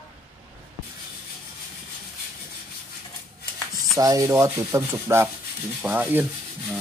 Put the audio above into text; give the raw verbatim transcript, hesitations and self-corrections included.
Size đo từ tâm trục đạp đến khóa yên.